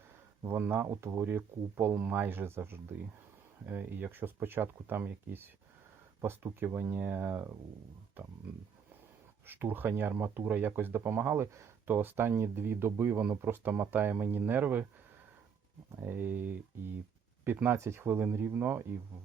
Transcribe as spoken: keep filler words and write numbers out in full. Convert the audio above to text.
Вона утворює купол майже завжди. Е, І якщо спочатку там якісь постукування, там, штурхання арматура якось допомагали, то останні дві доби воно просто мотає мені нерви. Е, І п'ятнадцять хвилин рівно, і.